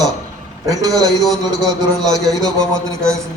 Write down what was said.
2500 అడుగుల దూరం లాగి ఐదో బహుమతిని కైవసం.